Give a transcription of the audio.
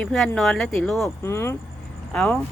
เพื่อนนอนแล้วติลูกหืมเอา